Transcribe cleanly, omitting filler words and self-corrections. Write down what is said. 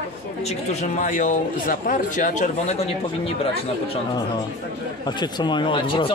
Ci, którzy mają zaparcia, czerwonego nie powinni brać na początku. Aha. A ci, co mają A ci, co